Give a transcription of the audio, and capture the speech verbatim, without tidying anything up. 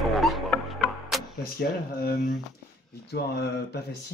Pascal, euh, victoire euh, pas facile.